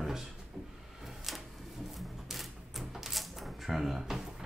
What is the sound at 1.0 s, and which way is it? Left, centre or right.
Typewriter, centre.